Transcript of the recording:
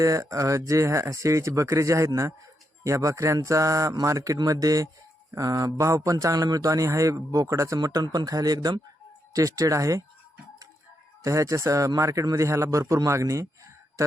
जे ह्या शेळीचे बकरे जे आहेत ना, या बकऱ्यांचा मार्केटमध्ये भाव पण चांगला मिळतो आणि हे बोकडाचं मटण पण खायला एकदम टेस्टेड आहे. तर ह्याच्या मार्केटमध्ये ह्याला भरपूर मागणी आहे. तर.